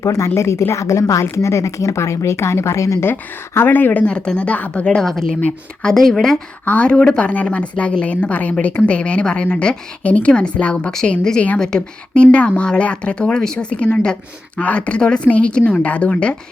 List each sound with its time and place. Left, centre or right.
0.0 s speech: left
0.3 s speech: left
3.0 s a woman's voice: left; by 6.4 s centre
6.7 s a woman's voice: left